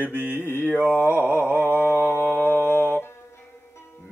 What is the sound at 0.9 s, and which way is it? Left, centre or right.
Speech, left.